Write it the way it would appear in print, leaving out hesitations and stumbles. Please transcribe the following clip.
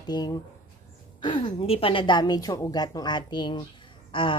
Hindi pa na-damage yung ugat ng ating